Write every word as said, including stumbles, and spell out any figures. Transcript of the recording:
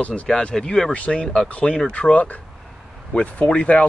Guys, have you ever seen a cleaner truck with forty thousand?